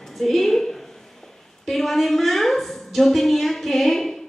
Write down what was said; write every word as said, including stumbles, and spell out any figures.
¿Sí? Pero además yo tenía que